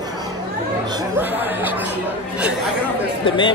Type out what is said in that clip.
The man.